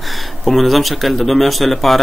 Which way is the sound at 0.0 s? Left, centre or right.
Centre.